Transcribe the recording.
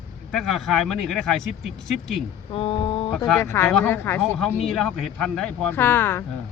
แต่ก็ขายมานี่ก็ได้ขาย10 กิ่ง อ๋อตั้งแต่ขาย แต่ว่า มาได้ขาย เฮามีแล้วเฮาก็เฮ็ดพันธุ์ได้พอ ค่ะ เออ